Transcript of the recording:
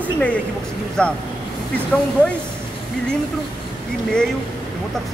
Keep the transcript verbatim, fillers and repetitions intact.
E meio aqui vou conseguir usar. Um pistão dois milímetros e meio. Eu vou estar conseguindo.